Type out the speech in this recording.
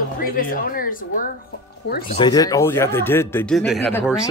Previous owners were horse They did. Oh yeah, they did. They did. They had horses.